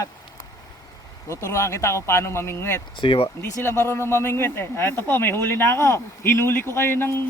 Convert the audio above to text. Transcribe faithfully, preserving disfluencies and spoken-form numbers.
Tuturuan kita kung paano mamingwit. Sige po. Hindi sila marunong mamingwit eh. Ah, ito po, may huli na ako. Hinuli ko kayo ng